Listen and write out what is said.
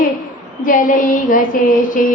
ജലൈകശേഷേ.